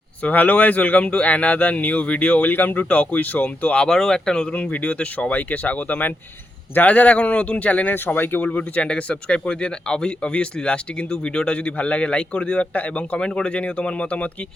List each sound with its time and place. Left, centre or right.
0.2 s speech: left
3.8 s speech: centre
4.5 s speech: left
7.9 s speech: left
8.4 s speech: left